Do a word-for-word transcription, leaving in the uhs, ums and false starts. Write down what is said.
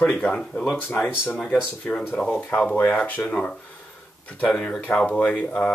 Pretty gun. It looks nice, and I guess if you're into the whole cowboy action or pretending you're a cowboy, uh,